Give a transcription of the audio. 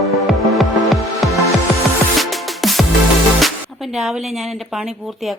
അപ്പം രാവിലെ ഞാൻ എന്റെ പണി പൂർത്തിയാക്കാൻ.